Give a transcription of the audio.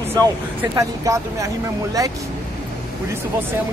Cê tá ligado, minha rima é moleque? Por isso você é muito.